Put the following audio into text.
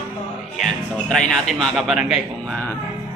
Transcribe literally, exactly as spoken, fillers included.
Ayan. So try natin mga kabarangay kung uh,